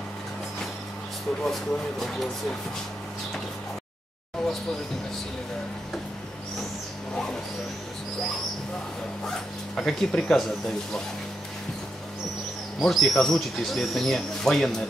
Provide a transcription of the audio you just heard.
120 километров до цели. У вас тоже не косили, да. А какие приказы отдают вам? Можете их озвучить, если это не военная